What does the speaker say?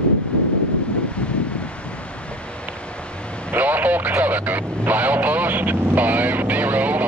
Norfolk Southern, milepost 50.